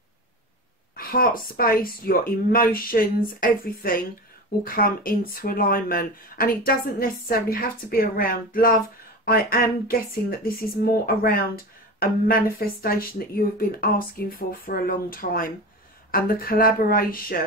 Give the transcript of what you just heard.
heart space, your emotions, everything will come into alignment. And it doesn't necessarily have to be around love. I am getting that this is more around a manifestation that you have been asking for for a long time. And the collaboration.